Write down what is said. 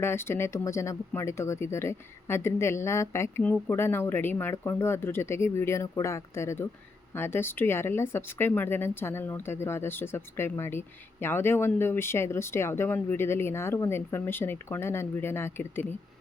ಅಷ್ಟೇ ತುಂಬ ಜನ ಬುಕ್ ಮಾಡಿ ತೊಗೋತಿದ್ದಾರೆ. ಅದರಿಂದ ಎಲ್ಲ ಪ್ಯಾಕಿಂಗು ಕೂಡ ನಾವು ರೆಡಿ ಮಾಡಿಕೊಂಡು ಅದ್ರ ಜೊತೆಗೆ ವೀಡಿಯೋನೂ ಕೂಡ ಹಾಕ್ತಾ ಇರೋದು. ಆದಷ್ಟು ಯಾರೆಲ್ಲ ಸಬ್ಸ್ಕ್ರೈಬ್ ಮಾಡದೆ ನನ್ನ ಚಾನಲ್ ನೋಡ್ತಾ ಇದ್ದೀರೋ ಆದಷ್ಟು ಸಬ್ಸ್ಕ್ರೈಬ್ ಮಾಡಿ. ಯಾವುದೇ ಒಂದು ವಿಷಯ ಇದ್ರೂ ಅಷ್ಟೇ, ಯಾವುದೇ ಒಂದು ವೀಡಿಯೋದಲ್ಲಿ ಏನಾದ್ರು ಒಂದು ಇನ್ಫಾರ್ಮೇಷನ್ ಇಟ್ಕೊಂಡೆ ನಾನು ವೀಡಿಯೋನ ಹಾಕಿರ್ತೀನಿ.